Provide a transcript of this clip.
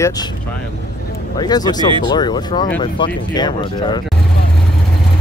Bitch. Trying. Why you guys look so blurry? What's wrong with my fucking camera, dude?